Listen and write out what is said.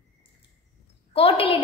Cotyledon.